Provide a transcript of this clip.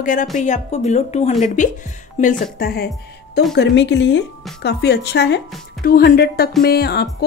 वगैरह पे ये आपको बिलो 200 भी मिल सकता है। तो गर्मी के लिए काफ़ी अच्छा है। 200 तक में आपको।